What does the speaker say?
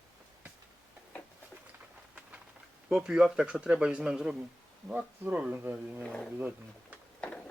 Копію акта, якщо треба, візьмемо, зробимо. Ну, акт зробимо, да, візьмемо обов'язково.